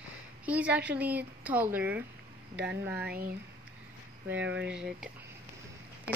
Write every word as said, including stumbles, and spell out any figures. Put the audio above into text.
He's actually taller than my, where is it?